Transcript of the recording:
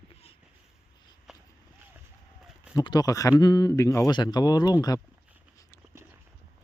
นกตัวก็ขันดึงเอาว่าสันก็บ่ลงครับ